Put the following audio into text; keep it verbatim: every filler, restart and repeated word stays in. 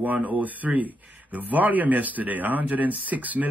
one oh three. The volume yesterday, a hundred and six million.